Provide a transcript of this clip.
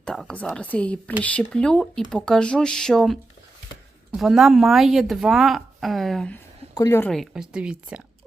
Так, зараз я її прищеплю і покажу, що вона має два кольори. Ось дивіться.